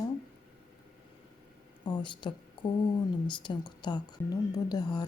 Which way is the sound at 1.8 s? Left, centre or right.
Centre.